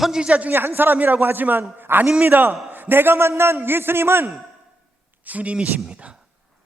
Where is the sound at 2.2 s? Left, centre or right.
Right.